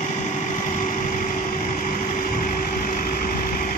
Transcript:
(no speech)